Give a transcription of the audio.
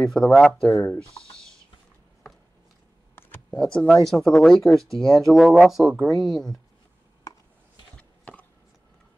For the Raptors. That's a nice one for the Lakers. D'Angelo Russell, green.